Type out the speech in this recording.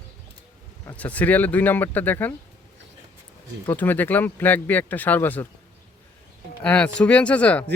আচ্ছা, সিরিয়ালে 2 নাম্বারটা দেখান। প্রথমে দেখলাম ফ্ল্যাগ বি একটা ষাঁড় বাছুর। হ্যাঁ সুফিয়ান চাচা।